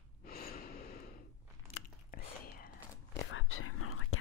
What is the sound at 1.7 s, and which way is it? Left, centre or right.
Whispering, left.